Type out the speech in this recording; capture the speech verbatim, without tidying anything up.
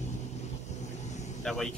That way you